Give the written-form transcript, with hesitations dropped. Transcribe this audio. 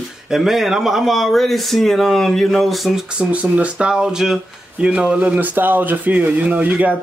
And man, I'm already seeing you know, some nostalgia, you know, a little nostalgia feel. You know, you got